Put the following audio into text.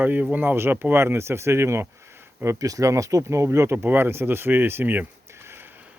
І вона вже повернеться все рівно після наступного обльоту, повернеться до своєї сім'ї.